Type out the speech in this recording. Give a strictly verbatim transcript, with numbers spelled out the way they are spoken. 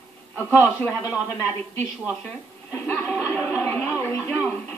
Of course, you have an automatic dishwasher. No, we don't.